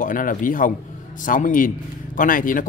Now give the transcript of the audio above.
Gọi nó là ví hồng, 60.000. Con này thì nó.